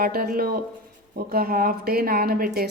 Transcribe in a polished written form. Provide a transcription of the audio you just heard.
వాటర్లో ఒక half day నానబెట్టేసి.